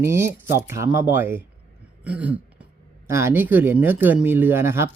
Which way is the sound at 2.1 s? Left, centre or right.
Centre.